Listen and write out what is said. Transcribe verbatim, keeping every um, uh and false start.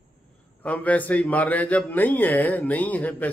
हम वैसे ही मार रहे हैं। जब नहीं है, नहीं है पैसे।